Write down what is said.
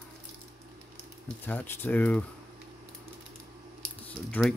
Attached to drink.